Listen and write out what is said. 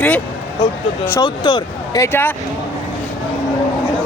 70। এটা?